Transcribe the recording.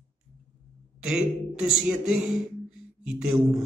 T7 y T1.